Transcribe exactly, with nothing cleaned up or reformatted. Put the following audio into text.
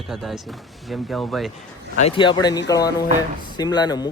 દેખાતા હશે. જેમ કે હું ભાઈ અહીંથી આપણે નીકળવાનું છે શિમલાને.